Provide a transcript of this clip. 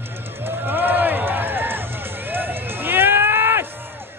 Yes!